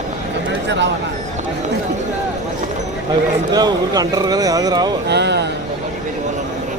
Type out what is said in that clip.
అంటే ఊరికి అంటారు కదా, అది రావు.